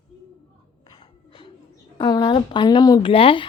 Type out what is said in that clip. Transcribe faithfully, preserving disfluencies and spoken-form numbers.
அவனால் பண்ண முடியல.